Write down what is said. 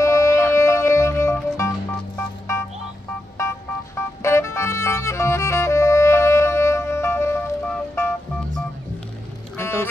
Aren't those